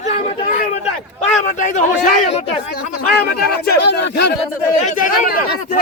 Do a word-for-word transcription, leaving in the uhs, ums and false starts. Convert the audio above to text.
আমার।